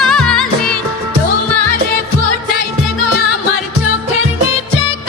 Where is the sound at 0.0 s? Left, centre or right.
Centre.